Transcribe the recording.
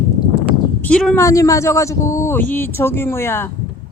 비를 많이 맞아가지고 이 저기 뭐야.